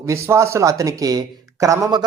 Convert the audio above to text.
విశ్వాసులు అతనికి క్రమముగా.